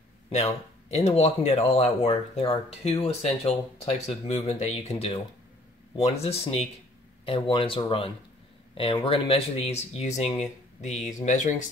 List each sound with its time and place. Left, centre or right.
0.3 s speech: left